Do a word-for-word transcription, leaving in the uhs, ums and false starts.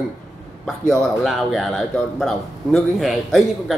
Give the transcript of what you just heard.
Bắt vô bắt đầu lao gà lại cho bắt đầu nước thứ hai ý với con canh.